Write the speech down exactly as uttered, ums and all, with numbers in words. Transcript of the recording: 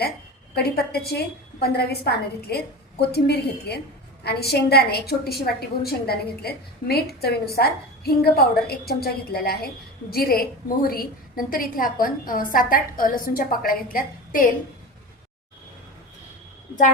कढीपत्त्याचे पंधरा वीस पानं घेतले, कोथिंबीर घेतली आणि शेंगदाणे एक छोटीशी वाटी भरून शेंगदाणे घेतलेत, मीठ चवीनुसार, हिंग पावडर एक चमचा घेतलेला आहे, जिरे, मोहरी. नंतर इथे आपण सात आठ लसूणच्या पाकळ्या घेतल्यात, तेल.